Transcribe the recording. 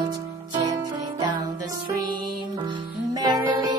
Gently down the stream, merrily.